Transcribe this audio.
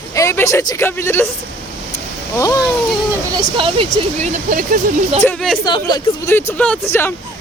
E5'e çıkabiliriz. Oo. Birine beleş kahve içeriz, birine para kazanırız. Tövbe estağfurullah kız, bunu YouTube'a atacağım.